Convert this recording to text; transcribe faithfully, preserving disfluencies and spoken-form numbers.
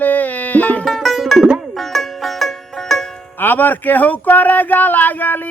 আবার কেহ করে গালাগালি।